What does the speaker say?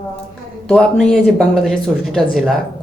তো আপনি এই যে বাংলাদেশের 64টা জেলা।